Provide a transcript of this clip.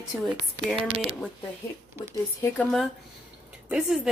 To experiment with this jicama. This is the